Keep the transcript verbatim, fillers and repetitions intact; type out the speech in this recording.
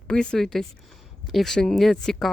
Підписуйтесь, якщо не цікаво.